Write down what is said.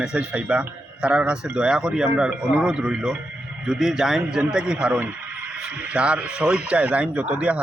Message পাইবা। তারার কাছে দয়া করি আমরা অনুরোধ রইল, যদি যাইন যেনতে কি পারেন, যার স্বইচ্ছায় যাইন যত দিয়া।